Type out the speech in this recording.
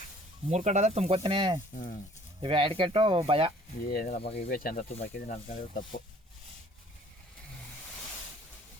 ಮೂರು ಕಟ್ಟದ ತುಂಬ್ಕೋತೀನಿ. ಇವೆ ಎರಡು ಕೆಟ್ಟು ಭಯ. ಏನಿಲ್ಲ ಮಗ, ಇವೇ ಚಂದ ತುಂಬ ಹಾಕಿದ್ದೀನಿ ಅನ್ಕೊಂಡಿದ್ರೆ ತಪ್ಪು.